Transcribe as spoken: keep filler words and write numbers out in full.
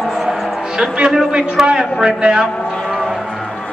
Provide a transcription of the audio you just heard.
Should be a little bit drier for him now.